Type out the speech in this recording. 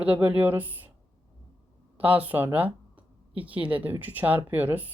4'e bölüyoruz. Daha sonra 2 ile de 3'ü çarpıyoruz.